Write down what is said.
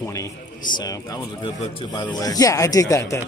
20. So that was a good book too, by the way. Yeah, I dig that.